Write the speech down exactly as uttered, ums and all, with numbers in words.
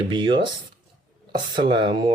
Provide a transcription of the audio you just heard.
Viewers, আসসালামু।